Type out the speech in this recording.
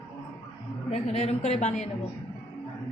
দেখুন এরকম করে বানিয়ে নেব।